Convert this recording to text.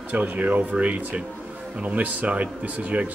Tells you you're overheating. And on this side, this is your